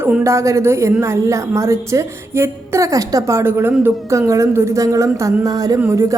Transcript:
ഉണ്ടാകരുത് എന്നല്ല, മറിച്ച് എത്ര കഷ്ടപ്പാടുകളും ദുഃഖങ്ങളും ദുരിതങ്ങളും തന്നാലും മുരുക.